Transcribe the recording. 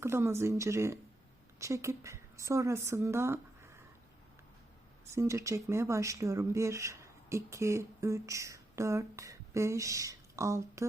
Sıkılama zinciri çekip sonrasında zincir çekmeye başlıyorum. 1, 2, 3, 4, 5, 6.